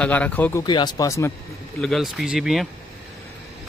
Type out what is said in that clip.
लगा रखा हो, क्योंकि आसपास में गर्ल्स पीजी भी हैं।